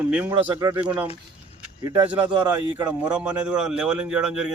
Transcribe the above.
మేము కూడా సెక్రటరీగా ఉన్నాం. హిటాచీల ద్వారా ఇక్కడ మొరం అనేది కూడా లెవెలింగ్ చేయడం జరిగింది.